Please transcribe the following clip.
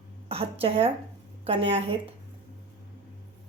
हातच्या ह्या कण्या आहेत.